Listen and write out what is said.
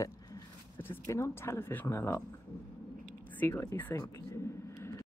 That has been on television a lot. See what you think.